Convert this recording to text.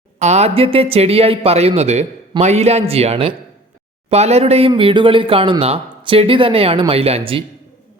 ആദ്യത്തെ ചെടിയായി പറയുന്നത് മൈലാഞ്ചിയാണ്. പലരുടെയും വീടുകളിൽ കാണുന്ന ചെടി തന്നെയാണ് മൈലാഞ്ചി.